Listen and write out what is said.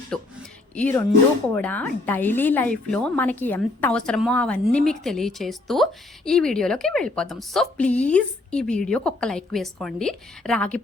ఈ రెండు కూడా డైలీ లైఫ్లో మనకి ఎంత అవసరమో అవన్నీ మీకు తెలియచేస్తూ ఈ వీడియోలోకి వెళ్ళిపోదాం. సో ప్లీజ్ ఈ వీడియోకి ఒక్క లైక్ వేసుకోండి. రాగి.